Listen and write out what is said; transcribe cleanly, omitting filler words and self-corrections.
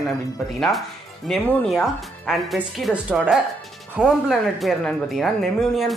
அப்படின்னு பார்த்தீங்கன்னா நெமோனியா. And பெஸ்கிடஸ்டோட home planet பேர் என்னன்னு பார்த்தீங்கன்னா நெமோனியன்.